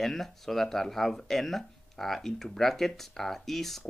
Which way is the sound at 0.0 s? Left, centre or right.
Centre.